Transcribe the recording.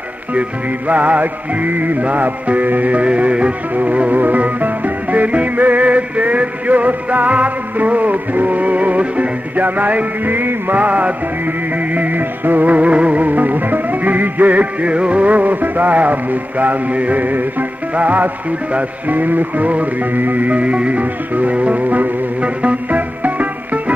και φυλακή να πέσω. Δεν είμαι τέτοιος άνθρωπος για να εγκληματίσω. Πήγε και όσα μου κάνες θα σου τα συγχωρήσω.